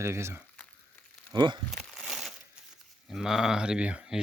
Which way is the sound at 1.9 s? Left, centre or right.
Centre.